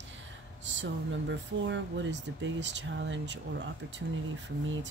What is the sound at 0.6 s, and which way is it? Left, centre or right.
Speech, right.